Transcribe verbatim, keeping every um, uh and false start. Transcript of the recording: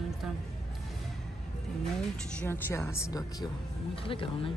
Tem um monte de antiácido aqui, ó. Muito legal, né?